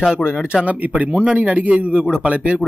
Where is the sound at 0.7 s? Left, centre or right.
Right.